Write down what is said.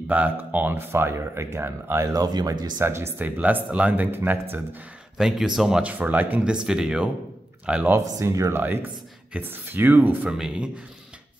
Back on fire again. I love you, my dear Saggies. Stay blessed, aligned, and connected. Thank you so much for liking this video. I love seeing your likes. It's fuel for me.